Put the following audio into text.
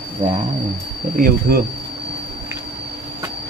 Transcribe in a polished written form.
Giá rất yêu thương.